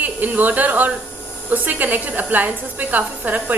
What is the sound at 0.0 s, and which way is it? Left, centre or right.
A woman's voice, right.